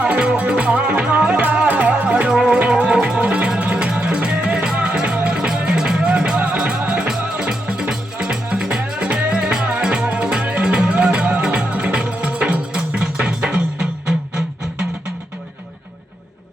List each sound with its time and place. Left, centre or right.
0.0 s music: centre